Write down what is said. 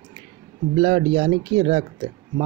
Blood यानी कि रक्त।